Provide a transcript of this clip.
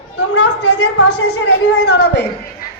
তোমরা স্টেজের পাশে এসে রেডি হয়ে দাঁড়াবে।